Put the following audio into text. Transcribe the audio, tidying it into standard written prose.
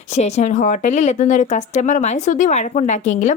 ശേഷം ഹോട്ടലിൽ എത്തുന്ന ഒരു കസ്റ്റമറുമായി സുധി വഴക്കുണ്ടാക്കിയെങ്കിലും